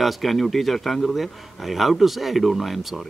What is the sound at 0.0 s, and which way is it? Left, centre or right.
A man's voice, centre.